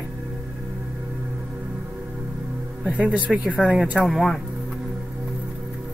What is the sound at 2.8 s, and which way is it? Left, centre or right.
Speech, right.